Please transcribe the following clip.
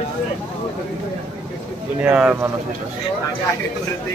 দুনিয়ার মানুষ এই পাশে।